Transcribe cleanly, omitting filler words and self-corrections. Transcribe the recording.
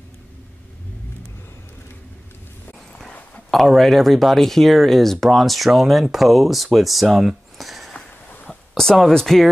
All right, everybody, here is Braun Strowman pose with some of his peers.